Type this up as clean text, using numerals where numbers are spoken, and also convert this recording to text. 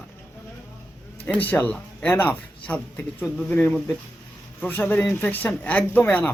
ইনশাল্লাহ এনাফ। 7 থেকে 14 দিনের মধ্যে প্রস্রাবের ইনফেকশন একদম এনাফ।